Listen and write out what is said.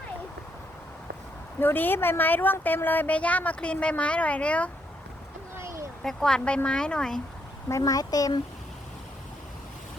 ดูดิใบไม้ร่วงเต็มเลยเบย่ามา clean ใบไม้หน่อยเร็ว ไปกวาดใบไม้หน่อย ใบไม้เต็ม